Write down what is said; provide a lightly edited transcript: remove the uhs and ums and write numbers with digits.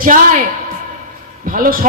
চায় ভালো।